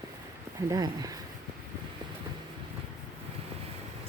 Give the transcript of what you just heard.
ให้ได้